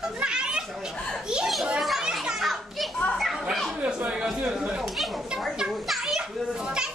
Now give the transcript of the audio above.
来，一、二、来，这个说一个，这个说一个。